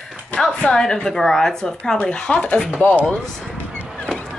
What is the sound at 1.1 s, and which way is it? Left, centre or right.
Speech, centre.